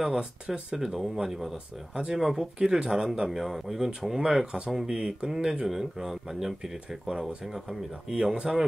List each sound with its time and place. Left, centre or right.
0.0 s speech: centre
3.3 s speech: centre
4.2 s speech: centre
5.7 s speech: centre